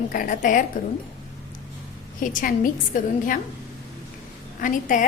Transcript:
काढा तयार करून हे छान मिक्स करून घ्या आणि तयार.